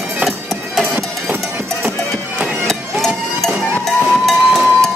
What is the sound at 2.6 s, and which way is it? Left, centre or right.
Music, centre.